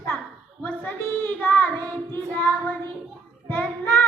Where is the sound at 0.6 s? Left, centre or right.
Left.